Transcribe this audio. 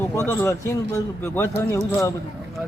છોકરો તો લડશે ને બધું ભેગો થયો ને એવું થયું બધું.